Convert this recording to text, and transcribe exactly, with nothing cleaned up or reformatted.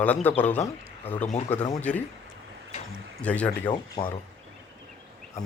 வளர்ந்த பிறகு தான் அதோட மூர்க்கத்தனமும் சரி ஜைஜாண்டிக்காவும் மாறும்.